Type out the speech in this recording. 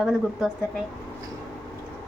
గుర్తొస్తున్నాయి.